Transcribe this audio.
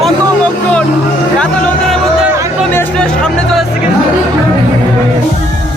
কত লোকজন, এত লোকজনের মধ্যে একদম স্টেজের সামনে চলে এসেছে কিন্তু।